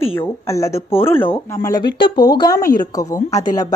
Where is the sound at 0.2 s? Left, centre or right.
Centre.